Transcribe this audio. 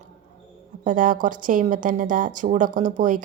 അപ്പോൾ ഇതാ കുറച്ച് കഴിയുമ്പോൾ തന്നെ ഇതാ ചൂടൊക്കെ ഒന്ന് പോയി.